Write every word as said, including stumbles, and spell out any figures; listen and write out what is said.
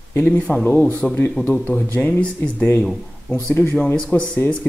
Ele me falou sobre o doutor James Esdaile, um cirurgião escocês que